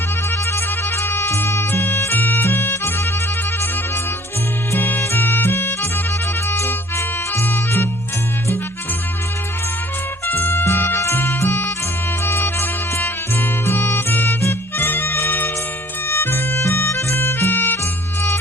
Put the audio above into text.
(no speech)